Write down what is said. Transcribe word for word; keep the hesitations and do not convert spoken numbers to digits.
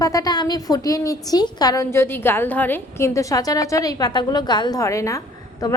পাতাটা আমি ফুটিয়ে নিচ্ছি, কারণ যদি গাল ধরে, কিন্তু সচরাচর এই পাতাগুলো গাল ধরে না। তোমরা।